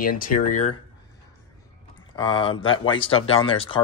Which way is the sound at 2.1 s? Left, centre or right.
Centre.